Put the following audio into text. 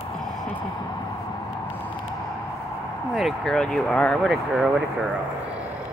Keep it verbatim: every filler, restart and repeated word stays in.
What a girl you are. What a girl, what a girl.